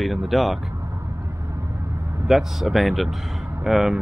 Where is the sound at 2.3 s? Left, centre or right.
Centre.